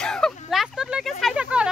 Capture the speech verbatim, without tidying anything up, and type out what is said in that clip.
লাষ্টলৈকে চাই থাকক।